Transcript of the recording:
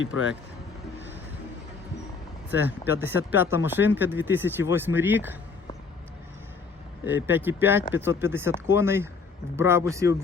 Проект. Це 55-та машинка, 2008 рік. 5,5, 550 коней в Брабусі.